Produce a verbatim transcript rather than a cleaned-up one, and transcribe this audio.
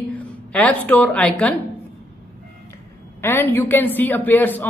App Store icon, and you can see appears.